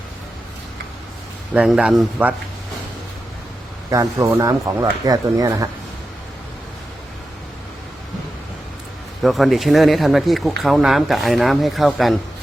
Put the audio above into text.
แรงดันวัด การ flow น้ำของหลอดแก้วตัวนี้นะฮะ ตัว conditioner นี้ทำหน้าที่คลุกเคล้าน้ำกับไอน้ำให้เข้ากัน